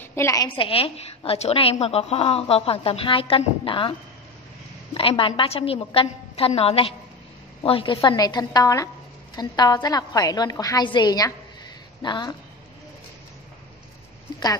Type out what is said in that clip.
Nên là em sẽ ở chỗ này em còn có khoảng tầm 2 cân đó. Em bán 300.000 một cân. Thân nó này. Ôi, cái phần này thân to lắm. Thân to rất là khỏe luôn, có hai dề nhá. Đó. Cả.